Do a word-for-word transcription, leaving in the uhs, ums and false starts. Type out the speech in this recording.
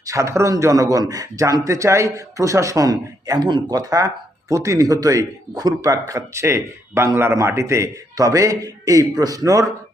সাধারণ জনগণ জানতে চায় প্রশাসন। এমন কথা প্রতিনিয়তই ঘুরপাক খাচ্ছে বাংলার মাটিতে। তবে এই প্রশ্নর